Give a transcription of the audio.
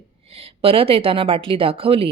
परत येताना बाटली दाखवली.